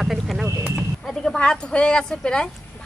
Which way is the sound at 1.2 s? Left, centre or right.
Centre.